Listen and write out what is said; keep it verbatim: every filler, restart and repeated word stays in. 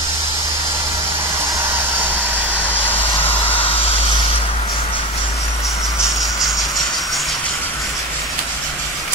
(no speech)